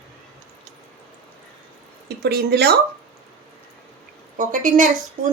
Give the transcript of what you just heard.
ఇప్పుడు ఇందులో 1.5 స్పూన్.